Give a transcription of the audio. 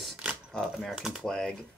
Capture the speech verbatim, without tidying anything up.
Uh, American flag.